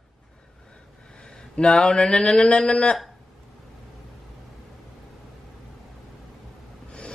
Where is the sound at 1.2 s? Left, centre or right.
Left.